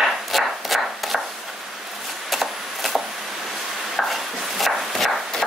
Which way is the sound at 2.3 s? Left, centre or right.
Centre.